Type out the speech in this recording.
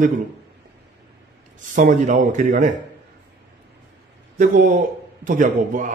でくる。凄まじいラオウの蹴りがね。で、こう、時はこう、ブワ